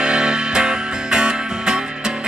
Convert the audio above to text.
(no speech)